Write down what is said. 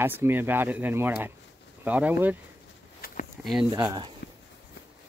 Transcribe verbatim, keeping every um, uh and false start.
Ask me about it than what I thought I would. And uh,